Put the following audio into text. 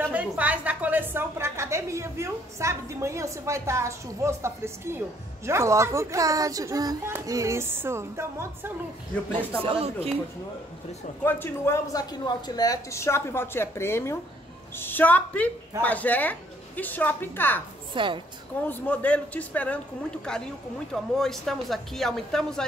Também faz da coleção pra academia, viu? Sabe, de manhã você vai estar chuvoso, tá fresquinho? Joga Coloca o cardigan, Isso. Então monte seu look. E o preço tá maravilhoso. Continua o preço ótimo. Continuamos aqui no Outlet, Shopping Vautier Premium, Shopping Pajé e Shopping K. Certo. Com os modelos te esperando com muito carinho, com muito amor. Estamos aqui, aumentamos a